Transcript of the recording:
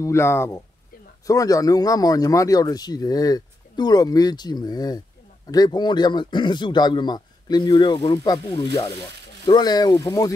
ဘူးလားပေါ့။ ဆိုတော့ကြောင့်ငါမောင်ညီမတယောက်တော့ရှိတယ်၊ သူ့တော့မေးကြည့်မယ်။ အကေဖုံဖုံတရားမှစုထားပြီးတော့မှ ကလေးမျိုးတွေကိုအကုန်လုံးပတ်ပို့လို့ရတယ်ပေါ့။ သူတို့လည်းဟိုဖုံဖုံစီ။